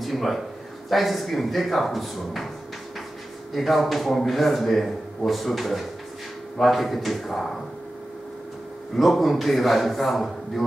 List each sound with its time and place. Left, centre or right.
0.0 s a man's voice: centre
3.5 s speech: centre
8.9 s speech: centre